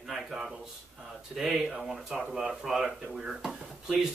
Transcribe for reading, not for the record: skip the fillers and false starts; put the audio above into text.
Night Goggles. Today I want to talk about a product that we're pleased